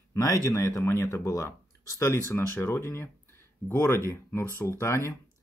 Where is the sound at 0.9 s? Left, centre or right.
Left.